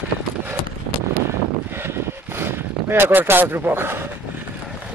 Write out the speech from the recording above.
Voi a cortar otru poco.